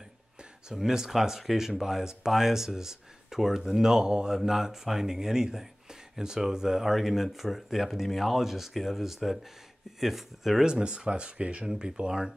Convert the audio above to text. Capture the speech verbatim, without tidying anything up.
So misclassification bias biases toward the null of not finding anything. And so the argument for the epidemiologists give is that if there is misclassification, people aren't